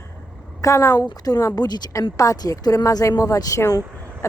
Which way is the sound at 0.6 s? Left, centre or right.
Left.